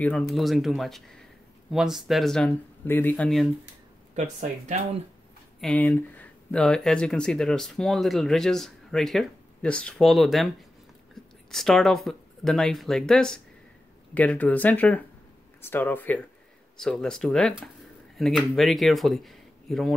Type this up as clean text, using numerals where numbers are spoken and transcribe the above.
You're not losing too much. Once that is done, lay the onion cut side down, and as you can see, there are small little ridges right here. Just follow them. Start off the knife like this, get it to the center, start off here. So let's do that. And again, very carefully. You don't want